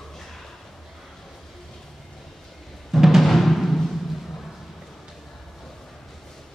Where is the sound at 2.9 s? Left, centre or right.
Centre.